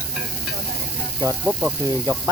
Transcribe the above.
จอดปุ๊บก็คือยก